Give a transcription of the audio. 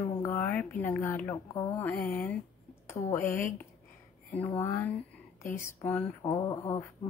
Sugar, pinaghalo ko, and 2 egg, and 1 teaspoonful of